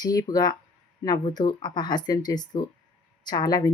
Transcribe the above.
చీప్గా నవ్వుతూ అపహాస్యం చేస్తూ చాలా.